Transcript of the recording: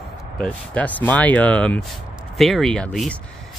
But that's my theory, at least.